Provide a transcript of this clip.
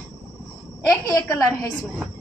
एक ये कलर है इसमें।